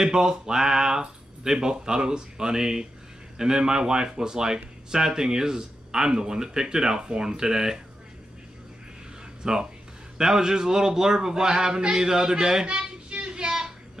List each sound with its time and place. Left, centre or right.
0.0 s speech: centre
9.4 s speech: centre
12.6 s a sound: right